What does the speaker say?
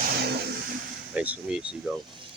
May sumisigaw.